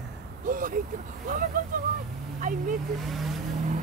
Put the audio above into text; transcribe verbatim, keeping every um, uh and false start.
Oh my god. Oh my god, so hard. I missed it.